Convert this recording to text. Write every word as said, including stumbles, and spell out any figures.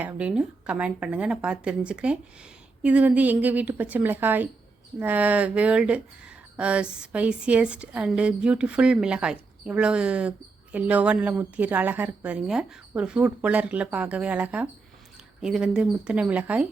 அப்படின்னு கமெண்ட் பண்ணுங்கள், நான் பார்த்து தெரிஞ்சுக்கிறேன். இது வந்து எங்கள் வீட்டு பச்சை மிளகாய், world spiciest and beautiful மிளகாய். எவ்வளோ எல்லோவாக நல்லா முத்தி அழகாக இருக்கு பாருங்க. ஒரு ஃப்ரூட் போல் இருக்குல்ல, பார்க்கவே அழகாக. இது வந்து முத்தின மிளகாய்.